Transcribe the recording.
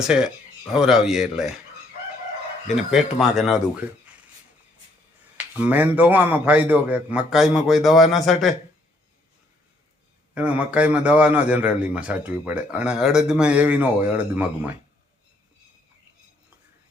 છે ખવડાવીએ એટલે એને પેટમાં કે ન દુખે. મેન તો હું આમાં ફાયદો કે મકાઈમાં કોઈ દવા ન છાંટે, એને મકાઈમાં દવા ન જનરલીમાં છાંટવી પડે અને અડદમાં એવી ન હોય, અડદ મગમાં.